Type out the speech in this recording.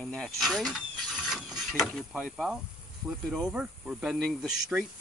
And that's straight. Take your pipe out, flip it over. We're bending the straight